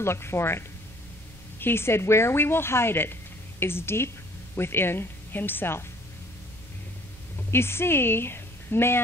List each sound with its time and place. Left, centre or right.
0.0 s speech: left
7.5 s a woman's voice: left